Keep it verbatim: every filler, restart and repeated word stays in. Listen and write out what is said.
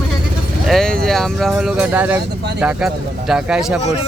এই যে আমরা হলো ডাইরেক্ট ঢাকা ঢাকা এসে পড়ছি।